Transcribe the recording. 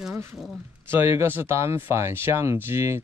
绒服。这一个是单反相机。